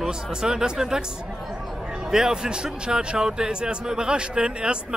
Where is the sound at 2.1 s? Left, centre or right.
Centre.